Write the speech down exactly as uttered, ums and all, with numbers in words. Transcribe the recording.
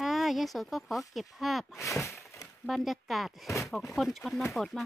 ค่ะยายสนก็ขอเก็บภาพ บรรยากาศของคนชนบทมา